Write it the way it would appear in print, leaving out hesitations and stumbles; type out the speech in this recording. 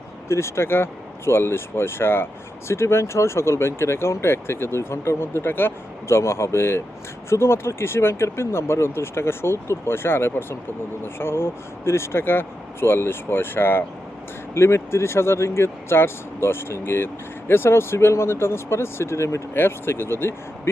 30 টাকা 44 পয়সা। City bank সহ সকল ব্যাংকের অ্যাকাউন্টে 1 থেকে 2 ঘন্টার মধ্যে টাকা জমা হবে। শুধুমাত্র কৃষি ব্যাংকের পিন নাম্বারে 29 টাকা 70 পয়সা, 2.5% প্রণোদনা সহ 30 টাকা 44 পয়সা। Limit 30,000 ringgit, charge 10 ringgit. এছাড়াও সিবিএল মানি ট্রান্সফারের city remit apps থেকে যদি